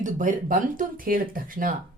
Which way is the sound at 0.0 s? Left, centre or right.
Right.